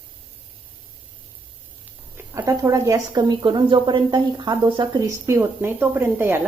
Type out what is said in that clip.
आता थोडा गॅस कमी करून जोपर्यंत हा डोसा क्रिस्पी होत नाही तोपर्यंत याला.